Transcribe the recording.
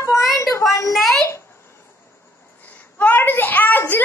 0.18. What is